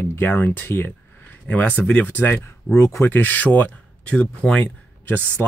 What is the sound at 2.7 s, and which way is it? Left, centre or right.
Speech, left.